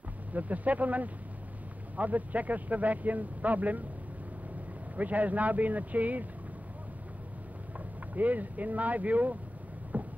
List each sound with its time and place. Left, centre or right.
0.3 s speech: right
4.9 s speech: right
8.1 s speech: right
9.9 s a sound: right